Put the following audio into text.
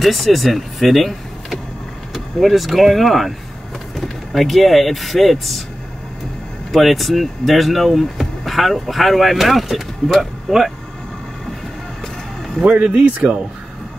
This isn't fitting. What is going on? Like, yeah, it fits, but there's no, how do I mount it? But what? Where do these go?